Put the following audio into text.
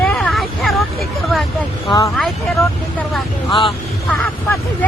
હાથે રોટલી કરવા ગઈ. હાથે રોટલી કરવા ગઈ. હાથમાંથી.